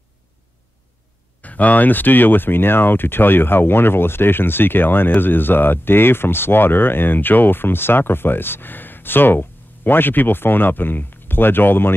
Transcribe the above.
In the studio with me now to tell you how wonderful a station CKLN is, is Dave from Slaughter and Joe from Sacrifice. So, why should people phone up and pledge all the money